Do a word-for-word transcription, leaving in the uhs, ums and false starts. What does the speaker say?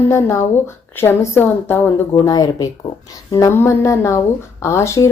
ನಾವು ಕ್ಷಮಿಸುವಂಥ ಒಂದು ಗುಣ ಇರಬೇಕು. ನಮ್ಮನ್ನು ನಾವು ಆಶೀರ್ವಾದ.